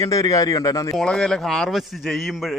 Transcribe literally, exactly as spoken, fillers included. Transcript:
ഒരു കാര്യമുണ്ട്. എന്നാ മുളകെല്ലാം ഹാർവെസ്റ്റ് ചെയ്യുമ്പോൾ.